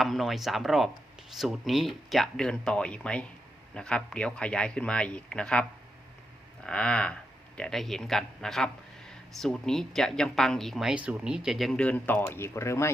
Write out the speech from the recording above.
ำนอย3รอบ สูตรนี้จะเดินต่ออีกไหมนะครับ เดี๋ยวขยายขึ้นมาอีกนะครับ จะได้เห็นกันนะครับ สูตรนี้จะยังปังอีกไหม สูตรนี้จะยังเดินต่ออีกหรือไม่